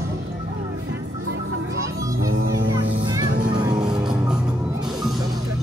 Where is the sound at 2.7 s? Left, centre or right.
Centre.